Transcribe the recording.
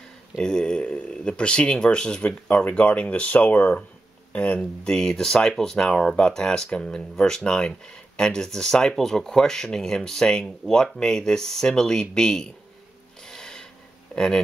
The preceding verses are regarding the sower, and the disciples now are about to ask him in verse 9. And his disciples were questioning him, saying, "What may this simile be?" And in